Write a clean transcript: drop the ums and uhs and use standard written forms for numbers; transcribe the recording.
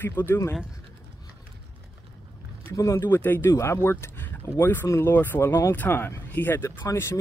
People do, man. People gonna do what they do. I worked away from the Lord for a long time. He had to punish me.